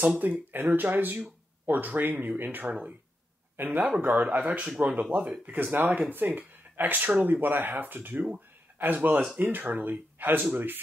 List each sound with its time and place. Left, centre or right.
0.2 s speech: right
5.5 s speech: right